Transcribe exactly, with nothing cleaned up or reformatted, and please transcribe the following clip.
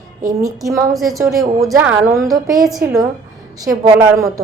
এই মিকি মাউসে চড়ে ও যা আনন্দ পেয়েছিল সে বলার মতো।